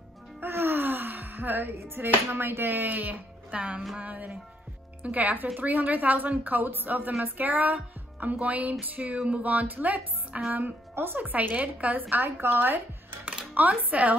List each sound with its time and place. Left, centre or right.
0.4 s music: right
4.0 s a woman's voice: right
12.4 s speech: right